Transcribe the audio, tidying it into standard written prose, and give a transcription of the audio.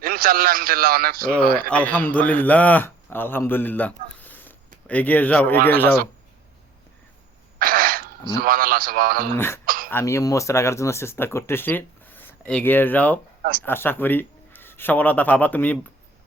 ইনশাআল্লাহ, ইনশাআল্লাহ, অনেক ও সুন্দর। আলহামদুলিল্লাহ, আলহামদুলিল্লাহ। এগিয়ে যাও, এগিয়ে যাও। সুবহানাল্লাহ, সুবহানাল্লাহ। আমি মোষ রাখার জন্য চেষ্টা করতেছি, এগিয়ে যাও, আশা করি সফলতা পাবা তুমি।